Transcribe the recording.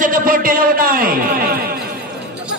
జత పోటీలో ఉన్నాయి.